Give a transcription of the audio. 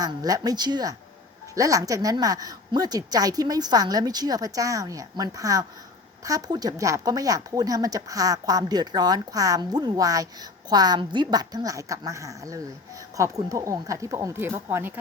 งและไม่เชื่อ และหลังจากนั้นมาเมื่อจิตใจที่ไม่ฟังและไม่เชื่อพระเจ้าเนี่ยมันพา ถ้าพูดหยาบๆก็ไม่อยากพูดนะมันจะพาความเดือดร้อน ความวุ่นวาย ความวิบัติทั้งหลายกลับมาหาเลย ขอบคุณพระองค์ค่ะที่พระองค์เทพระพรให้